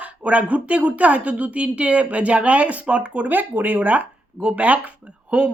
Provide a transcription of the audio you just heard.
ওরা ঘুরতে ঘুরতে হয়তো দু তিনটে জায়গায় স্পট করবে, করে ওরা go back home.